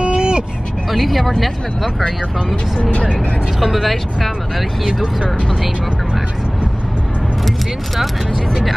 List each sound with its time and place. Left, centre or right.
0.0 s vehicle: right
0.9 s speech: centre
2.8 s speech: left
3.6 s speech: centre